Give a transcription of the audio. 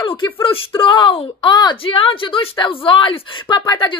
Que frustrou, ó, diante dos teus olhos. Papai está dizendo: